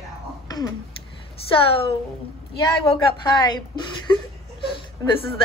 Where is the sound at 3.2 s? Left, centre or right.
Centre.